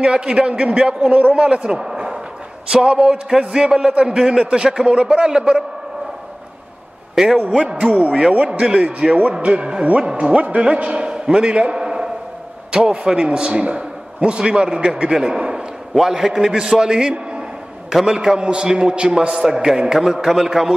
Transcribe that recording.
አቂዳን ግን ቢያውቁ ኖሮ ማለት ነው ሶሃባዎች ከዚህ የበለጠን ድህነት ተሸክመው ነበር አልነበረም? ይሄ ውዱ የውድ ልጅ የውድ ውድ ውድ ልጅ ምን ይላል? توفني مسلما፣ ሙስሊም አድርገህ ግደለኝ፣ وألحقني بالصالحين፣ ከመልካም ሙስሊሞችም አስጠጋኝ፣ ከመልካሞች።